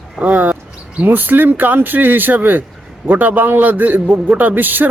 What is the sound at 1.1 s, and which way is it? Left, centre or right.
A man's voice, right.